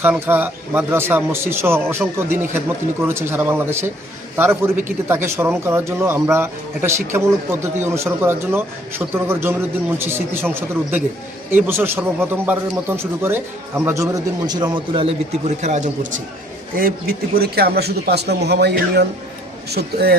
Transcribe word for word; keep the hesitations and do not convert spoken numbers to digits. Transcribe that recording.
খানকা, মাদ্রাসা, মসজিদ সহ অসংখ্য দিনই খেদমত তিনি করেছেন সারা বাংলাদেশে। তার পরিপ্রেক্ষিতে তাকে স্মরণ করার জন্য আমরা একটা শিক্ষামূলক পদ্ধতি অনুসরণ করার জন্য সত্যনগর জমিরুদ্দিন মুন্সি স্মৃতি সংসদের উদ্যোগে এই বছর সর্বপ্রথমবারের মতন শুরু করে আমরা জমিরুদ্দিন মুন্সি রহমতুল্লাহ আলী বৃত্তি পরীক্ষার আয়োজন করছি। এই বৃত্তি পরীক্ষা আমরা শুধু পাঁচ নং মহামায়া ইউনিয়ন সত্য।